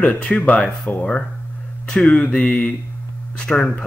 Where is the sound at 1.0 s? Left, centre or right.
Centre.